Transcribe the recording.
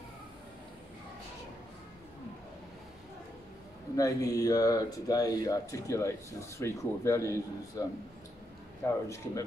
The Navy today articulates its three core values as courage, commitment.